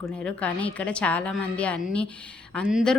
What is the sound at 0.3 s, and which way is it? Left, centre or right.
A woman's voice, centre.